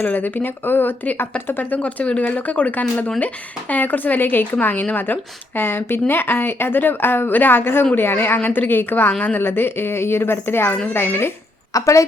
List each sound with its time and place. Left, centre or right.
0.0 s a woman's voice: left
1.8 s a woman's voice: left
11.7 s a woman's voice: left